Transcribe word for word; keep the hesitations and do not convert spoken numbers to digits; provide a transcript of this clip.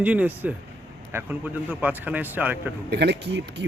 Engine এসছে? এখন পর্যন্ত পাঁচখানা এসছে, আরেকটা ঢুকবে। এখানে কি কি?